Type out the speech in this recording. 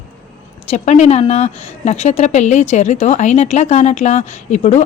చెప్పండి నాన్న, నక్షత్ర పెళ్ళి చెర్రితో అయినట్లా కానట్లా? ఇప్పుడు